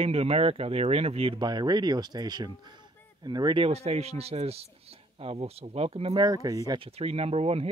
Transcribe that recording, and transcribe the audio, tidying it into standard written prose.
Came to America, they were interviewed by a radio station, and the radio station says, well, so welcome to America. You got your three number one hits.